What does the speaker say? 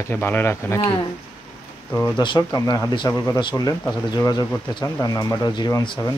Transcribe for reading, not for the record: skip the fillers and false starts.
ভালো রাখে নাকি? হ্যাঁ। তো দর্শক, আপনার হাদিস আপুর কথা শুনলেন, তার সাথে যোগাযোগ করতে চান তার নাম্বারটা 017।